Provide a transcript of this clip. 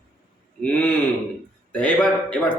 তা এবার এবার।